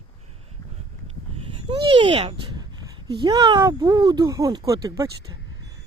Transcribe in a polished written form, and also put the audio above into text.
Нет, я буду. Вон котик, бачите?